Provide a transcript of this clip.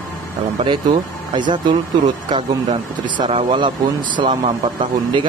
Dalam pada itu, Aizatul turut kagum dengan Puteri Sarah walaupun selama 4 tahun dia